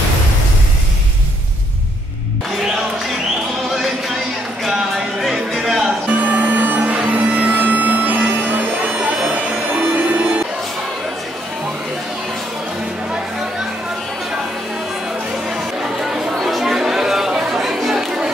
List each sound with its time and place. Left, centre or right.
4.6 s a sound: centre
5.2 s music: centre
5.9 s music: right
7.2 s music: right
7.5 s a sound: right
9.3 s music: right
15.5 s chatter: centre